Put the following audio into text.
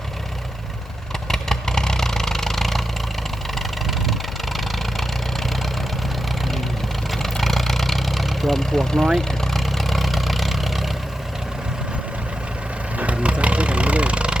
จอมปลวกน้อย ดันสระใส่กันเลย